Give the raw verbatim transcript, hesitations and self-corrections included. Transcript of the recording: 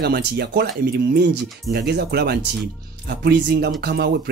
Agamba nti yakola emirimu mingi ng'ageza kulaba nti apleasinga mukama we.